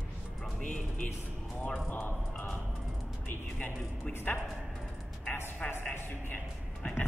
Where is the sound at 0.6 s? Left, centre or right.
Left.